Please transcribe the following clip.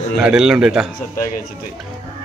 അടിയിലുണ്ട് കേട്ടാ. സെറ്റാക്കി വെച്ചിട്ട്.